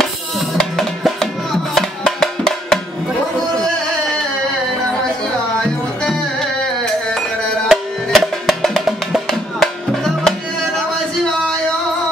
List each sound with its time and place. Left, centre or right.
0.0 s music: centre
6.0 s music: centre